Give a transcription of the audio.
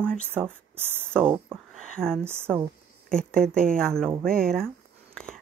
El soft soap, hand soap. Este es de aloe vera.